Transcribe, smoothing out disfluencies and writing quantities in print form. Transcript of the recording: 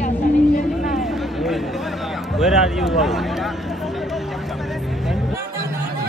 Where are you all?